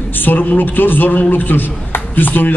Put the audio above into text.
Sorumluluktur, zorunluluktur. Düsturuyla.